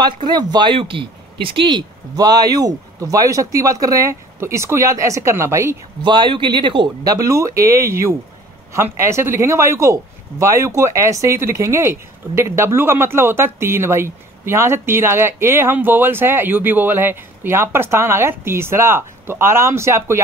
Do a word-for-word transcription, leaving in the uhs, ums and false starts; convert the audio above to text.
बात कर रहे हैं वायु की, किसकी? वायु। तो वायु शक्ति की बात कर रहे हैं, तो इसको याद ऐसे करना भाई, वायु के लिए देखो W A U, हम ऐसे तो लिखेंगे वायु को, वायु को ऐसे ही तो लिखेंगे। तो देख डब्ल्यू का मतलब होता है तीन भाई, तो यहां से तीन आ गया। ए हम वोवल्स है, यू भी वोवल है, तो यहाँ पर स्थान आ गया तीसरा। तो आराम से आपको।